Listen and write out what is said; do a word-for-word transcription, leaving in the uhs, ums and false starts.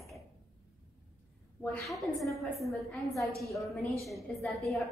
What happens in a person with anxiety or rumination is that they are